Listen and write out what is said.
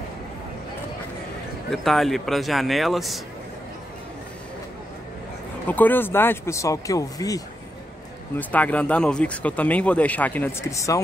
Detalhe para as janelas. Uma curiosidade, pessoal, que eu vi no Instagram da Novix, que eu também vou deixar aqui na descrição,